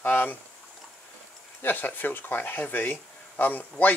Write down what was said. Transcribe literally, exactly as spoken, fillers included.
Um, yes, that feels quite heavy. Um, weight.